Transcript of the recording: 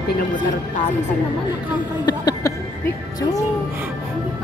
Tingnan mo, tarantado talaga. Naman, nakakahiya. Picture.